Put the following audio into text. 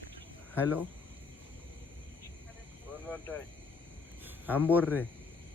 Hello. कोण बोलतोय? हम बोल रहे.